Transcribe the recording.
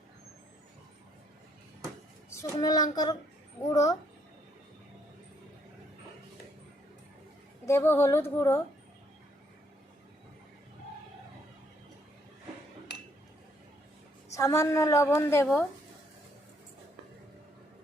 শুকনো লঙ্কার গুঁড়ো দেব, হলুদ গুঁড়ো, সামান্য লবণ দেব।